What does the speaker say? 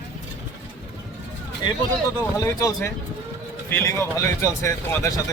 এই পর্যন্ত তো ভালোই চলছে, ফিলিংও ভালোই চলছে তোমাদের সাথে।